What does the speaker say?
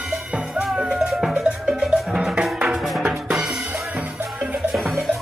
(no speech)